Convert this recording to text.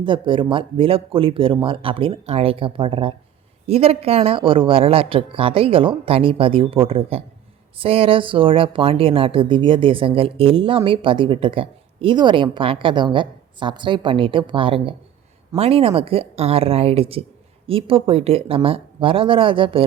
இந்த பெருமாள் விளக்கொளி பெருமாள் அப்படின்னு அழைக்கப்படுறார். இதற்கான ஒரு வரலாற்று கதைகளும் தனி பதிவு போட்டிருக்கேன். சேர சோழ பாண்டிய நாட்டு திவ்ய தேசங்கள் எல்லாமே பதிவிட்டிருக்கேன். இதுவரையும் பார்க்காதவங்க சப்ஸ்கிரைப் பண்ணிவிட்டு பாருங்கள். மணி நமக்கு 6 ஆயிடுச்சு. இப்போ போயிட்டு நம்ம வரதராஜ.